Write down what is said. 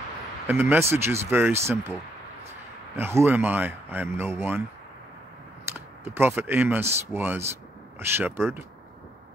And the message is very simple. Now, who am I? I am no one. The prophet Amos was a shepherd.